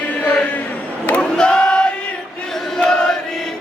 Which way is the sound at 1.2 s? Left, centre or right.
Centre.